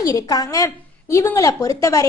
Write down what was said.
இருக்காங்க. இவங்களை பொறுத்தவரை.